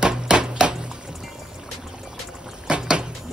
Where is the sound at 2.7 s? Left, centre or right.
Centre.